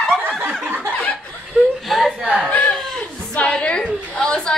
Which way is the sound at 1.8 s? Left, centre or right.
Centre.